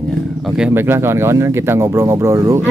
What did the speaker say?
Oke, baiklah kawan-kawan, kita ngobrol-ngobrol dulu.